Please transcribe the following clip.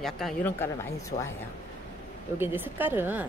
약간 이런 깔을 많이 좋아해요. 여기 이제 색깔은.